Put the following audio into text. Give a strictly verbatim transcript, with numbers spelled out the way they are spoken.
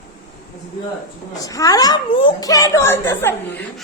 সারা মুখে ডলতেছে।